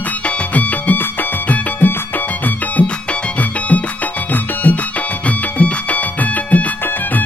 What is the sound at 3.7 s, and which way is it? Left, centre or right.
Music, left.